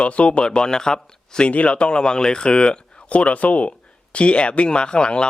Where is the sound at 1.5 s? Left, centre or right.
Left.